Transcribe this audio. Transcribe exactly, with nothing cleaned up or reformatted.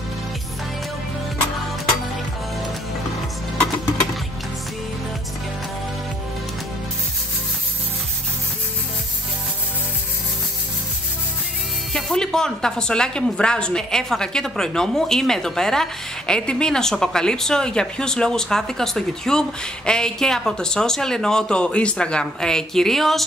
If I open up my eyes, I can see the sky. I can see the sky. Και αφού λοιπόν τα φασολάκια μου βράζουν, έφαγα και το πρωινό μου, είμαι εδώ πέρα έτοιμη να σου αποκαλύψω για ποιους λόγους χάθηκα στο YouTube ε, και από τα social, εννοώ το Instagram ε, κυρίως.